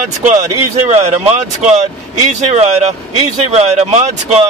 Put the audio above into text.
Squad, Easy Rider, Mod Squad, Easy Rider, Easy Rider, Mod Squad.